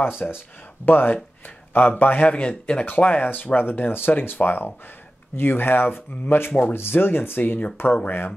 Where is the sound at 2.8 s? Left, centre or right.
Left.